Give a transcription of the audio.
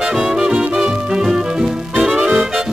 (no speech)